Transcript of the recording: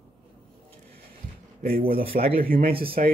Where the Flagler Humane Society.